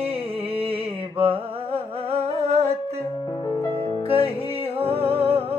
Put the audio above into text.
बात कही हो।